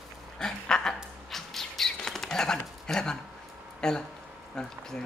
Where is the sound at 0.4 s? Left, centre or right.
Centre.